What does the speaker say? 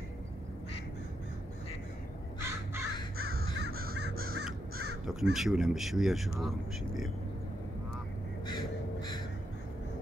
دوك نمشيو لهم بشوية نشوفوهم واش يديروا.